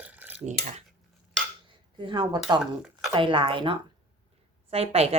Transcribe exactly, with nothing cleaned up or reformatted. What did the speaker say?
นี่ค่ะ คือเฮาบ่ต้องใส่หลายเนาะ ใส่ไปก็